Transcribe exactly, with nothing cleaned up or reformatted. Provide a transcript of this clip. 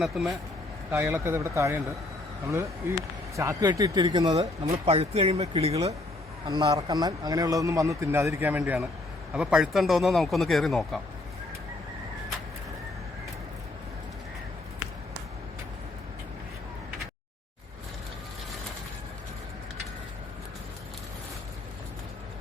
എത്തുമ്പോൾ കായകളൊക്കെ ഇവിടെ താഴെയുണ്ട്. നമ്മൾ ഈ ചാക്ക് കെട്ടിയിട്ടിരിക്കുന്നത് നമ്മൾ പഴുത്ത് കഴിയുമ്പോൾ കിളികൾ, അണ്ണാറക്കണ്ണൻ അങ്ങനെയുള്ളതൊന്നും വന്ന് തിന്നാതിരിക്കാൻ വേണ്ടിയാണ്. അപ്പോൾ പഴുത്തുണ്ടോയെന്ന് നമുക്കൊന്ന് കയറി നോക്കാം.